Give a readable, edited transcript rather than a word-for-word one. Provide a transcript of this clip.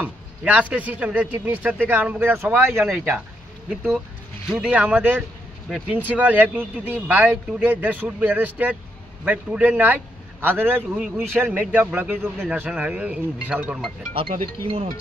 এটা আজকের সিস্টেম, এটা চিফ মিনিস্টার থেকে আরম্ভ করে সবাই জানে এটা। কিন্তু যদি আমাদের প্রিন্সিপাল অ্যাকিউজড যদি by today they should be arrested by today night, otherwise we shall make the blockage of the national highway in Bishalgarh market. আপনাদের কি মনে হচ্ছে?